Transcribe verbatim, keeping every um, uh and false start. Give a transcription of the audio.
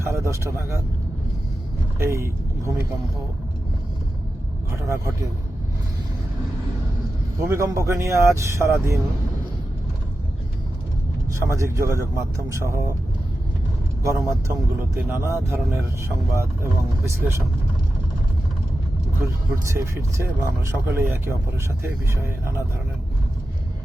সাড়ে দশটা নাগাদ এই ভূমিকম্প ঘটনা ঘটে। ভূমিকম্পকে নিয়ে আজ সারাদিন সামাজিক যোগাযোগ মাধ্যম সহ গণমাধ্যমগুলোতে নানা ধরনের সংবাদ এবং বিশ্লেষণ ঘুরছে ফিরছে এবং আমরা সকলেই একে অপরের সাথে এ বিষয়ে নানা ধরনের।